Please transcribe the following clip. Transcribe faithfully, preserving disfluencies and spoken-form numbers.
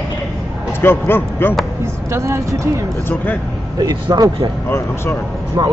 Let's go. Come on, go. He doesn't have two teams. It's okay. It's not okay. All right, I'm sorry. It's not.